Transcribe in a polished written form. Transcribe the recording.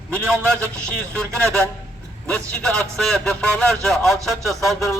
Milyonlarca kişiyi sürgün eden, Mescid-i Aksa'ya defalarca alçakça saldırılar.